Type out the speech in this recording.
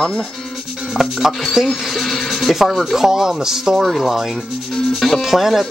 I think, if I recall on the storyline, the planet